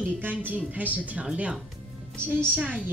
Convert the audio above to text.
理干净，开始调料。先下盐。